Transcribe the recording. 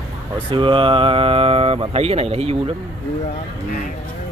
Hồi xưa mà thấy cái này là thấy vui lắm. Vui lắm. Ừ.